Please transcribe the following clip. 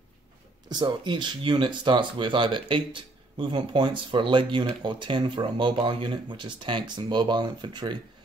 So each unit starts with either 8 movement points for a leg unit or 10 for a mobile unit, which is tanks and mobile infantry.